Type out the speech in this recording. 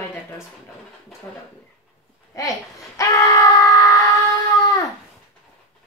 That does window. Hey! Ah!